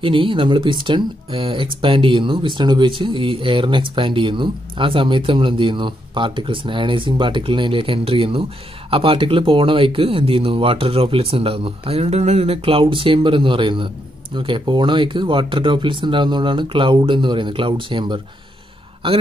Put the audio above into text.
ഇനി നമ്മൾ piston expand ചെയ്യുന്നു. പിസ്റ്റൺ ഉപയോഗിച്ച് ഈ എയറിനെ എക്സ്പാൻഡ് ചെയ്യുന്നു. ആ സമയത്ത് നമ്മൾ എന്ത് ചെയ്യുന്നു? പാർട്ടിക്കിൾസിനെ, അയണൈസിങ് പാർട്ടിക്കിളിനെ അതിലേക്ക് എൻട്രി ചെയ്യുന്നു. ആ പാർട്ടിക്കിൾ പോണ വഴിക്ക് എന്ത് ചെയ്യുന്നു? വാട്ടർ ഡ്രോപ്ലെറ്റ്സ് ഉണ്ടാകുന്നു. അതുകൊണ്ടാണ് ഇതിനെ ക്ലൗഡ് ചേംബർ എന്ന് പറയുന്നത്. ഓക്കെ, പോണ വഴിക്ക് വാട്ടർ ഡ്രോപ്ലെറ്റ്സ് ഉണ്ടാകുന്നതുകൊണ്ടാണ് ക്ലൗഡ് എന്ന് പറയുന്നത്, ക്ലൗഡ് ചേംബർ. അങ്ങനെ.